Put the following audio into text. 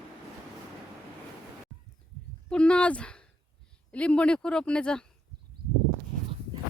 पुन्हा आज लिंबोणी खुरपण्याचा.